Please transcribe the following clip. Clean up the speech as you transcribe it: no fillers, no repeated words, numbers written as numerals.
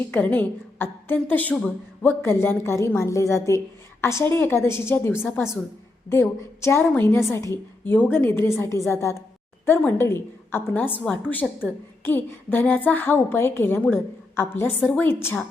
करणे अत्यंत शुभ व कल्याणकारी मानले जाते. आषाढी एकादशीच्या दिवसापासून देव 4 महिन्यासाठी योगनिद्रेसाठी जातात. तर मंडळी, आपणास वाटू शकतं की धन्याचा हा उपाय केल्यामुळं आपल्या सर्व इच्छा.